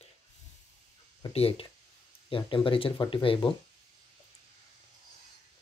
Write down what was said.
48. Yeah, temperature 45 above.